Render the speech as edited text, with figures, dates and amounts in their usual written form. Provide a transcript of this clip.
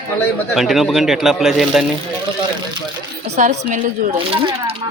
పంటి నొప్పి కంటే ఎట్లా అప్లై చేయాలి దాన్ని? ఒకసారి స్మెల్ చూడండి.